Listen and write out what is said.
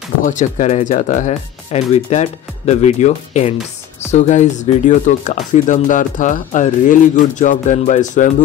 बहुत चक्का रह जाता है। And with that the video ends. So guys, video तो काफ़ी दमदार था। A really good job done by Swayambhu.